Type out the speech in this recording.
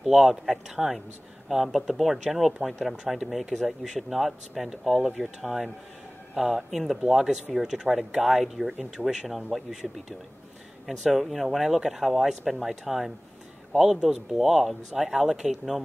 Blog at times, but the more general point that I'm trying to make is that you should not spend all of your time in the blogosphere to try to guide your intuition on what you should be doing. And so, you know, when I look at how I spend my time, all of those blogs, I allocate no